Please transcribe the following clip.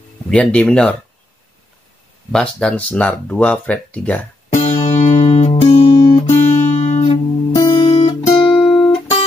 Kemudian D minor, bass dan senar 2 fret 3.